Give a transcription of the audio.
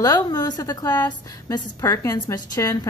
Hello, Moo, said the class. Mrs. Perkins, Miss Chin,